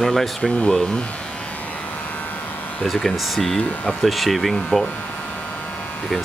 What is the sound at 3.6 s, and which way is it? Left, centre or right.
Speech, left.